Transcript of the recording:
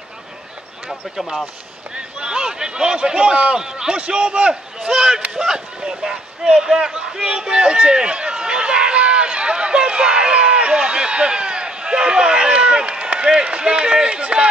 Come on, pick a man. Push, push, push over. Slide, slide. Go back, go back, go back. Hit him. Go back, lad. Go on, Nathan. Go on, Nathan. Take Nathan back.